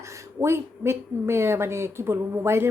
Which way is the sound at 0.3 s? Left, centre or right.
Right.